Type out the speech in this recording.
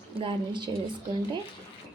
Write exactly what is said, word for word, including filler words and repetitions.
Garnish చేసుకుంటే.